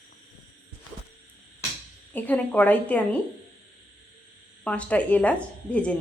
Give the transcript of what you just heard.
এখানে কড়াইতে আমি 5টা এলাচ ভেজে।